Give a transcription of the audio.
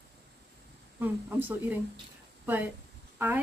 I'm still eating. But I